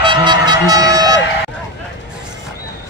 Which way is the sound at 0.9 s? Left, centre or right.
Centre.